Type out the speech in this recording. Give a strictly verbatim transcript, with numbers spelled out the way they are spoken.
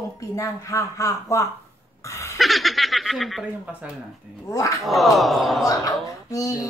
Pinanghahawa? Siyempre yung kasal natin. Wow! Ni.